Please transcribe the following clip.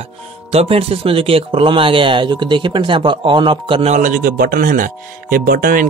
तो फ्रेंड्स इसमें जो कि एक प्रॉब्लम आ गया है, जो कि देखिए फ्रेंड्स यहाँ पर ऑन ऑफ करने वाला जो कि बटन है ना, ये बटन।